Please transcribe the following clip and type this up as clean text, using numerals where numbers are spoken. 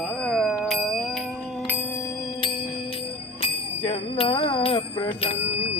Janna Prasanna.